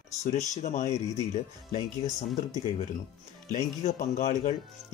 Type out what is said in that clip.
സുരക്ഷിതമായ രീതിയിൽ ലൈംഗിക സംതൃപ്തി കൈവരുന്നു. ലൈംഗിക പങ്കാളികൾ.